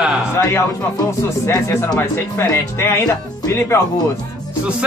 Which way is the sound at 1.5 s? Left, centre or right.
Left.